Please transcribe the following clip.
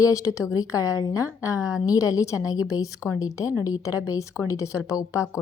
ಅಷ್ಟು ತೊಗರಿ ಕಾಳನ್ನ ನೀರಲ್ಲಿ ಚೆನ್ನಾಗಿ ಬೇಯಿಸ್ಕೊಂಡಿದ್ದೆ. ನೋಡಿ, ಈ ಥರ ಬೇಯಿಸ್ಕೊಂಡಿದ್ದೆ ಸ್ವಲ್ಪ ಉಪ್ಪು.